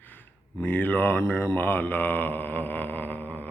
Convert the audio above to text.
মিলন মালা।